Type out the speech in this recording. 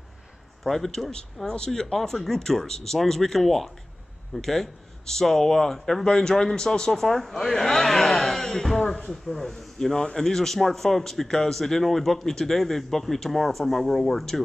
Private tours. I also offer group tours, as long as we can walk. Okay? So, everybody enjoying themselves so far? Oh, yeah. Superb, superb. You know, and these are smart folks because they didn't only book me today, they booked me tomorrow for my World War II.